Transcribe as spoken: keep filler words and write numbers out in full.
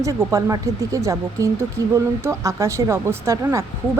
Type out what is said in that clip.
যে গোপাল মঠের দিকে যাব, কিন্তু কি বলুন তো, আকাশের অবস্থাটা না খুব।